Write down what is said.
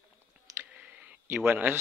Y bueno, eso.